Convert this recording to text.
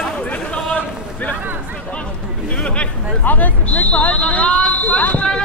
Blick behalten!